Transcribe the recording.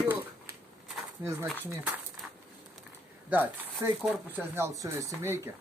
Бджілок незначні. Да, цей корпус я зняв з цієї сімейки.